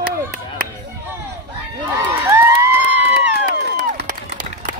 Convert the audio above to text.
It's out of here.